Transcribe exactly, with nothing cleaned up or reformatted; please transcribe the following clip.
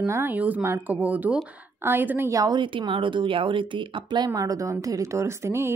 Use ಮಾಡ್ಕೋಬೋದು. ಇದನ್ನು ಯಾವ ರೀತಿ ಮಾಡೋದು, ಯಾವ ರೀತಿ ಅಪ್ಲೈ ಮಾಡೋದು ಅಂತ ಹೇಳಿ ತೋರಿಸ್ತೀನಿ.